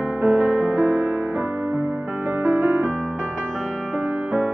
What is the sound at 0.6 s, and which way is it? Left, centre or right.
Music, right.